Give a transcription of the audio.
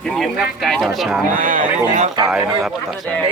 หินครับไก่ ตาชาญนะครับเอากุ้งมาขายนะครับตาชาญ